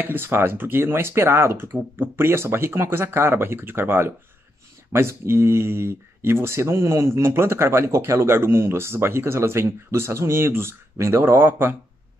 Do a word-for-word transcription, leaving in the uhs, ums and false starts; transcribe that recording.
Que eles fazem? Porque não é esperado, porque o, o preço, a barrica é uma coisa cara, a barrica de carvalho. Mas e, e você não, não, não planta carvalho em qualquer lugar do mundo. Essas barricas, elas vêm dos Estados Unidos, vêm da Europa.